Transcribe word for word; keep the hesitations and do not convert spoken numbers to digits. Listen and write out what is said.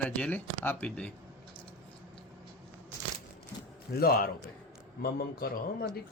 Jelly આપી દઈ. લો આરો ભાઈ, મમમ કરો હો મારી.